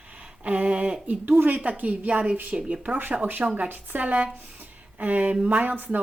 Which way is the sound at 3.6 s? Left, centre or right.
Right.